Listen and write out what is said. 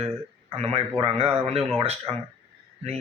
அந்த மாதிரி போகிறாங்க. அதை வந்து இவங்க உடச்சிட்டாங்க.